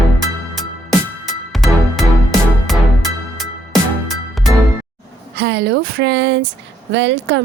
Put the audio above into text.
Hello friends, welcome.